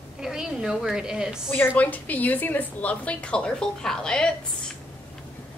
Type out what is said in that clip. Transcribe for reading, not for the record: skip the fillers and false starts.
I don't even know where it is. We are going to be using this lovely colorful palette.